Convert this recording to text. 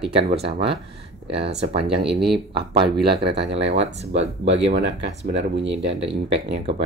Perhatikan bersama ya, sepanjang ini apabila keretanya lewat, bagaimanakah sebenarnya bunyi dan impactnya kepada.